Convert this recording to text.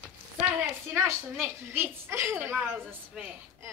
Zahra, jesi našla neki vic da te malo zasmeje?